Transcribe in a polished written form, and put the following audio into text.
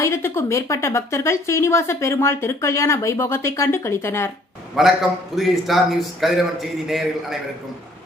1000க்கும் மேற்பட்ட பக்தர்கள் சீனிவாச பெருமாள் திருக்கல்யாண வைபோகத்தை கண்டு களித்தனர். வணக்கம். புதுகை ஸ்டார் நியூஸ் கதிரவன் செய்தி நேயர்கள் அனைவருக்கும்.